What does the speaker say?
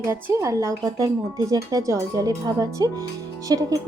গেছে। আর লাউ পাতার মধ্যে যে একটা জল জলে ভাব আছে সেটাকে।